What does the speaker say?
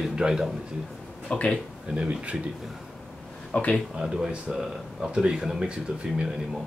It dried up, you see. Okay. And then we treat it. Yeah. Okay. Otherwise, after that you cannot mix with the female anymore.